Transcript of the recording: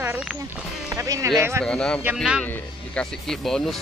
Harusnya. Tapi ini lewat. Iya, 5.30, jam 6. Dikasih ki bonus.